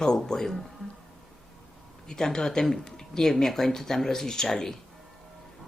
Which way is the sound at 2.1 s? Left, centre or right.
Left.